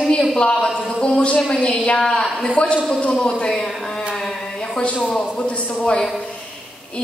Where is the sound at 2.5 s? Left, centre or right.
Left.